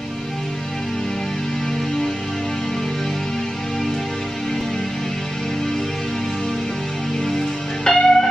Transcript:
(no speech)